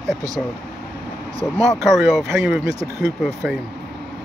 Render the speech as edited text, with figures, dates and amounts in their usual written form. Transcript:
Episode. So Mark Curry of Hanging with Mr. Cooper fame.